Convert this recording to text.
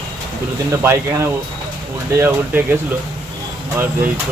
দুটো তিনটে বাইক এখানে উল্টে গেছিলো। আবার এই।